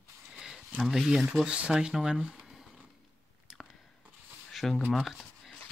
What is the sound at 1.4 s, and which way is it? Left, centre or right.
Speech, right.